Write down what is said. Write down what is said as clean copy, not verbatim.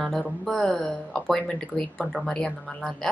ரொம்ப அப்பாயின்மெண்ட்டுக்கு வெயிட் பண்ணுற மாதிரி அந்த மாதிரிலாம் இல்லை.